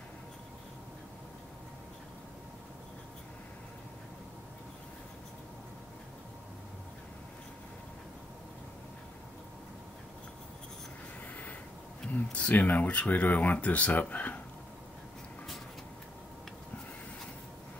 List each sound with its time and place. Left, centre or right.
12.1 s speech: left